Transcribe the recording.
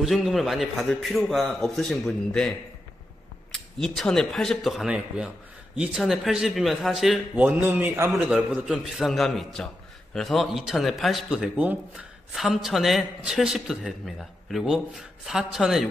보증금을 많이 받을 필요가 없으신 분인데 2000에 80도 가능했고요. 2000에 80이면 사실 원룸이 아무리 넓어도 좀 비싼 감이 있죠. 그래서 2000에 80도 되고 3000에 70도 됩니다. 그리고 4000에